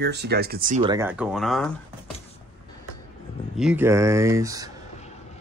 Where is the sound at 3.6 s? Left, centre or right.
Centre.